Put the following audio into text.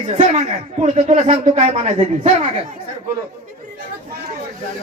Sir माग. पुढचं तुला सांगतो काय म्हणायचं ते. सर माग. सर बोलो.